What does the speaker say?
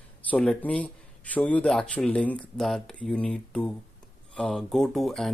So let me show you the actual link that you need to go to and